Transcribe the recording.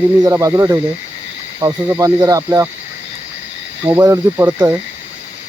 मी जरा बाजूला ठेवले. पावसाचं पाणी जरा आपल्या मोबाईलवरती पडतं आहे.